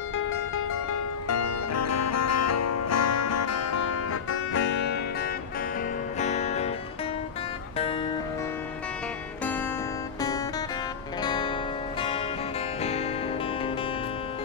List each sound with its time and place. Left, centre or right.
1.3 s music: left
6.1 s music: centre
11.2 s music: centre